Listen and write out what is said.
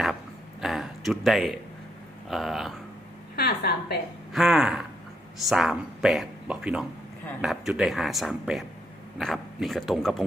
ครับ จุดได้ 538 538บอกพี่น้อง ค่ะ นะครับจุดได้538นะครับนี่ก็ตรงกับของ